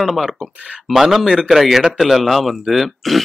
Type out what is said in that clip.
இருக்கும். மனம் இருக்கிற இடத்துல எல்லாம் வந்து.